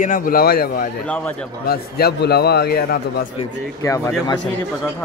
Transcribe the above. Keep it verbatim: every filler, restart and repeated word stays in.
ये ना बुलावा जब आ जाए, बुलावा जब आ बस जब बुलावा आ गया ना तो बस फिर क्या बात है, माशाअल्लाह। नहीं पता था।